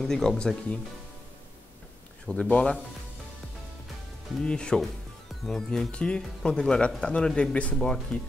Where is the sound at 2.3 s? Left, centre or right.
Centre.